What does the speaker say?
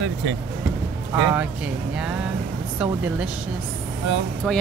Okay, yeah. It's so delicious. Hello. So, ayan.